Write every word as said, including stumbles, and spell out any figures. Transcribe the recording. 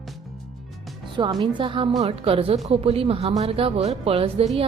स्वामींचा हा मठ कर्जत खोपोली महामार्गावर पळसदरी.